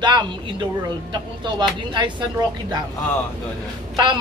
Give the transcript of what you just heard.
Dam in the world na kung tawagin ay San Roque Dam. Oo, doon. Tama.